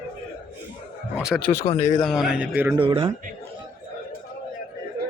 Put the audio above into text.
ఒకసారి చూసుకోండి ఏ విధంగా ఉన్నాయని చెప్పి రెండు కూడా.